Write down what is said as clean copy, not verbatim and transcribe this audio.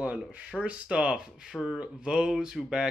First off, for those who back